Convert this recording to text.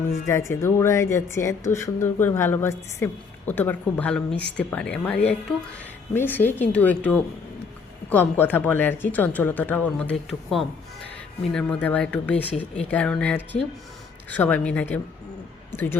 Miss ডাকছে, দৌড়ায় যাচ্ছে, এত সুন্দর করে ভালোবাসতেছে। ও তো আবার খুব ভালো মিশতে পারে। মারিয়া একটু মেশে, কিন্তু একটু কম কথা বলে আর কি, চঞ্চলতাটা ওর মধ্যে একটু কম, মিনার মধ্যে আবার একটু বেশি। এই কারণে আর কি সবাই মিনাকে দুজন।